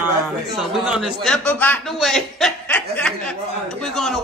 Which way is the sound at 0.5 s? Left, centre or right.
Centre.